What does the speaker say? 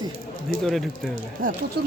ভিতরে ঢুকতে হবে। হ্যাঁ, প্রচুর।